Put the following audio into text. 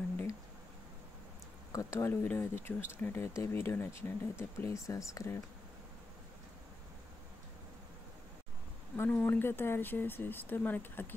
అండి. కొత్త వాళ్ళు వీడియో అయితే చూస్తున్నట్టయితే, వీడియో నచ్చినట్టయితే ప్లీజ్ సబ్స్క్రైబ్. మనం ఓన్గా తయారు చేసి ఇస్తే మనకి.